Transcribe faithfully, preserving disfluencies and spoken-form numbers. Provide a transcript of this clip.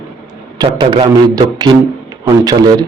চট্টগ্রামের দক্ষিণ অঞ্চলের।